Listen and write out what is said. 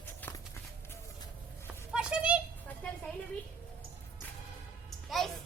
First bit, first time side bit. Guys.